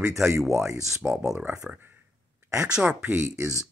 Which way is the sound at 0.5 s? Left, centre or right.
Right.